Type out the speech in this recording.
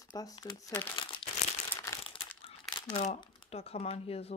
Bastelset. Ja, da kann man hier so.